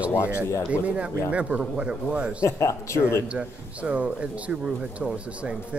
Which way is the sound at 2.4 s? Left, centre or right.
Left.